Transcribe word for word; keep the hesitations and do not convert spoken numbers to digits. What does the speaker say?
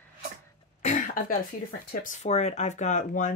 I've got a few different tips for it. I've got one.